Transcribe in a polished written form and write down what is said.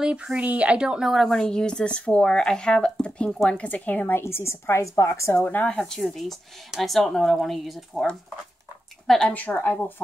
Really pretty. I don't know what I'm going to use this for. I have the pink one because it came in my ECSurprise box, so now I have two of these, and I still don't know what I want to use it for. But I'm sure I will find.